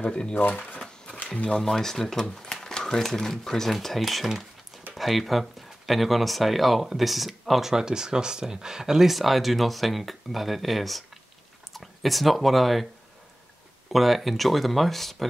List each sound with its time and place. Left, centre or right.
0.0 s speech: left
0.7 s a sound: centre
1.2 s speech: left
1.6 s speech: centre
2.3 s a sound: centre
3.0 s speech: centre
7.7 s speech: centre
9.1 s speech: centre
13.9 s speech: centre